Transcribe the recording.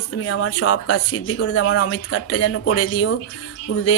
তুমি আমার সব কাজ সিদ্ধি করে দাও, আমার অমিত কার্ডটা যেন করে দিও গুরুদেব।